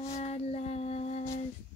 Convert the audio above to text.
Alas.